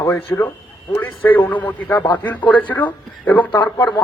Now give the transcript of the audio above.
হয়েছিল, পুলিশ সেই অনুমতিটা বাতিল করেছিল এবং তারপর।